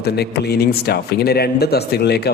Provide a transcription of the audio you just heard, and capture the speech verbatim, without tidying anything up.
തന്നെ cleaning staff, ഇങ്ങനെ രണ്ട് തസ്തികകളിലേക്ക്.